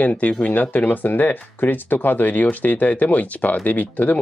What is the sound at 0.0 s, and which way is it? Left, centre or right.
Speech, left.